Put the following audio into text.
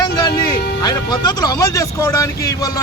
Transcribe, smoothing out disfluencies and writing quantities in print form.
రాజ్యాంగాన్ని ఆయన పద్ధతులు అమలు చేసుకోవడానికి ఇవాళ.